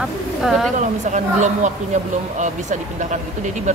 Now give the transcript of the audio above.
Berarti kalau misalkan belum waktunya belum bisa dipindahkan gitu, jadi.